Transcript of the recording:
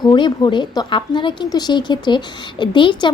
ভরে ভরে, তো আপনারা কিন্তু সেই ক্ষেত্রে 1.5 চামচ।